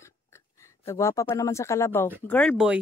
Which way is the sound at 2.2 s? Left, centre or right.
Centre.